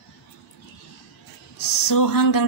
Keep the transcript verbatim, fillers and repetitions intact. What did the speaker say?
So hanggang